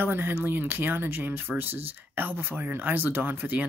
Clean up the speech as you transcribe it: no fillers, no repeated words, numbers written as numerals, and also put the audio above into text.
Ellen Henley and Kiana James versus Alba Fyre and Isla Dawn for the